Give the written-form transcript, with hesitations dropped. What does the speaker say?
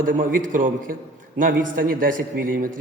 Від кромки на відстані 10 мм.